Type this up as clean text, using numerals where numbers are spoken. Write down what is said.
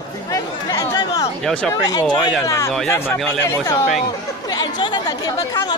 你 enjoy 冇？有 shopping 冇啊？有人問我，有人問我你有冇 shopping？佢 enjoy 緊就 cable car 我。